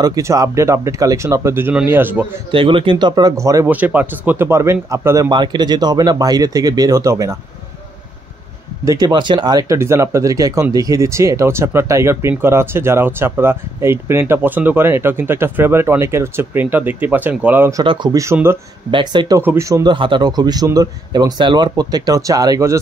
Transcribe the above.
আরও কিছু update update collection আপনাদের জন্য নিয়ে আসবো। তো এগুলো কিন্তু আপনারা ঘরে বসে পারচেস করতে পারবেন, আপনাদের মার্কেটে যেতে হবে না, বাইরে থেকে বের হতে হবে না। দেখতে পাচ্ছেন আরেকটা ডিজাইন আপনাদেরকে এখন দেখিয়ে দিচ্ছি। এটা হচ্ছে আপনার টাইগার প্রিন্ট করা আছে। যারা হচ্ছে আপনারা এই প্রিন্টটা পছন্দ করেন, এটাও কিন্তু একটা ফেভারিট অনেকের হচ্ছে প্রিন্টটা। দেখতে পাচ্ছেন গলার অংশটা খুবই সুন্দর, ব্যাক সাইডটাও খুবই সুন্দর, হাতাটাও খুবই সুন্দর এবং সালোয়ার প্রত্যেকটা হচ্ছে 2.5 গজের।